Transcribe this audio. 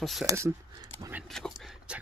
Was zu essen. Moment, ich guck, zeig.